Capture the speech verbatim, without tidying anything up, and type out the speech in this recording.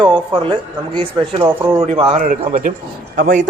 ഓഫറിൽ നമുക്ക് ഈ സ്പെഷ്യൽ ഓഫറോടുകൂടി വാഹനം എടുക്കാൻ പറ്റും. അപ്പോൾ ഈ.